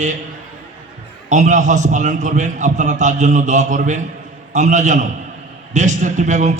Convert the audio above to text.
ওমরা হজ পালন করবেন, আপনারা তার জন্য দোয়া করবেন। আমরা যেন দেশনেত্রী বেগম।